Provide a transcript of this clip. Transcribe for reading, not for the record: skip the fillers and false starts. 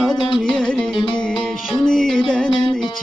Yerini şu nidenin.